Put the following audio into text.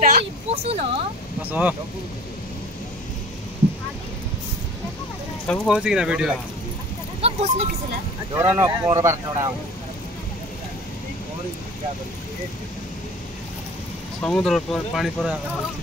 ବସୁନ। ବସ। ସବୁ କହୁଛି କି ନା ଭିଡିଓ? ତ ବସଲେ କିସଲା? ଡର ନ ପରବାର ଛଡ଼ା। ସମୁଦ୍ର ପାଣି ପରା।